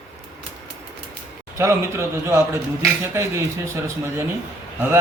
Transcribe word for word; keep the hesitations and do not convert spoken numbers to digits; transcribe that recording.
ચાલો મિત્રો, તો જો આપણે દૂધી શેકાઈ ગઈ છે સરસ મજાની. હવે.